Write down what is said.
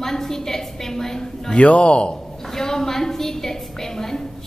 Monthly tax payment not Your Your monthly tax payment.